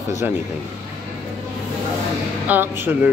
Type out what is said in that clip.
As anything. Absolutely.